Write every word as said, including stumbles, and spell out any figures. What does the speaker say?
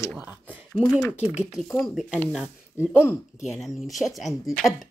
المهم كيف قلت لكم بان الام ديالها من مشات عند الاب.